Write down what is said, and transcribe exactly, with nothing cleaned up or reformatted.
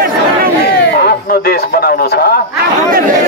आफ्नो देश बनाउनु छ।